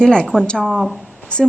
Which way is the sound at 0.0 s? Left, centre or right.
Centre.